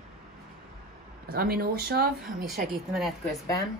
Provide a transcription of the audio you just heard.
Az aminósav, ami segít menet közben.